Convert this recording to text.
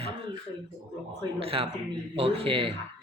ก็มีเคยหกล้มเคยล้ม ครับ ตรงนี้ โอเค นะคะ